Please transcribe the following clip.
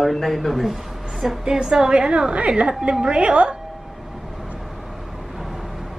Na inom eh. Sakto yung sawi, ano? Ay, lahat libre, oh.